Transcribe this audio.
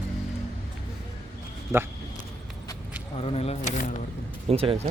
దా. 6వ నెల 24 వరకు. ఇన్సూరెన్స్.